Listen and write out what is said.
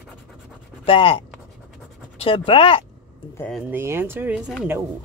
Back to back. Then the answer is a no.